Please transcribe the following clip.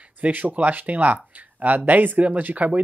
Você vê que o chocolate tem lá 10 gramas de carboidrato.